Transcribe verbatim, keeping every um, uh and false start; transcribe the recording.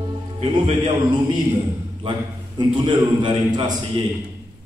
Că nu vedeau lumină la, în tunelul în care intrase ei.